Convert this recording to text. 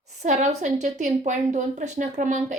सराव संच 3.2, प्रश्न क्रमांक.